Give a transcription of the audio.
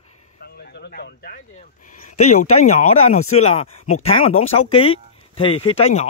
Tăng lên cho nó tròn trái đi em. Thí dụ trái nhỏ đó anh, hồi xưa là một tháng mình bón 6 kg thì khi trái nhỏ.